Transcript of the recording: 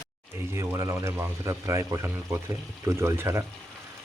এই যে ওভারঅল আমাদের মাংসটা প্রায় কষানোর পথে, একটু জল ছাড়া।